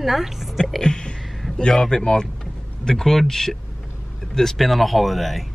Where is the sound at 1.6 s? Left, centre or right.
Centre.